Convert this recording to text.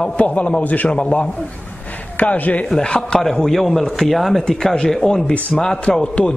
Pohvalama uzvišenom Allahu. Kaže, le haqqarehu yawm al-qiyamati, kaže, on bi smatrao to.